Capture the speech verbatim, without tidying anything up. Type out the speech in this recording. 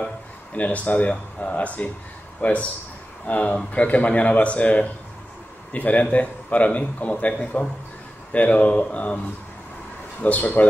En el estadio uh, así. Pues um, creo que mañana va a ser diferente para mí como técnico, pero um, los recuerdo.